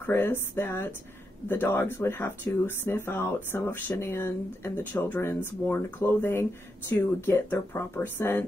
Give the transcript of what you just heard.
Chris that the dogs would have to sniff out some of Shanann and the children's worn clothing to get their proper scent.